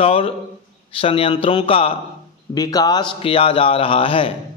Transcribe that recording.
सौर संयंत्रों का विकास किया जा रहा है।